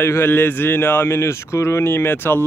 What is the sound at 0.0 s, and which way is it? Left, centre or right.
Speech, left.